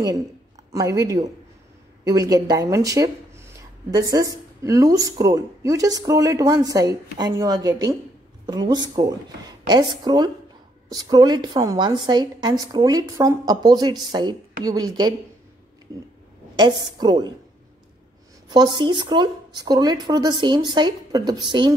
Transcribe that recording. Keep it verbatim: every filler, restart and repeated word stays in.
In my video, you will get diamond shape. This is loose scroll. You just scroll it one side and you are getting loose scroll. S scroll, scroll it from one side and scroll it from opposite side, you will get S scroll. For C scroll, scroll it for the same side but the same.